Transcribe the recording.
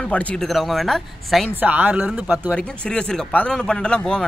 படிச்சுக்கிட்டு இருக்கிறவங்க வேணா சயின்ஸ் 6லேருந்து 10 வரைக்கும் சிறுக சிறுக 11 12லாம் போக.